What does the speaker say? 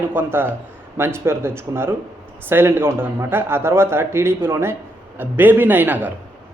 కొంత మంచి పేరు తెచ్చుకున్నారు, సైలెంట్గా ఉంటుందన్నమాట. ఆ తర్వాత టీడీపీలోనే బేబీ నైనా గారు.